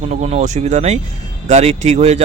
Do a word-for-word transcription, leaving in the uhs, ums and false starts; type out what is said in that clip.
কোনো কোনো অসুবিধা নেই, গাড়ি ঠিক হয়ে যাবে।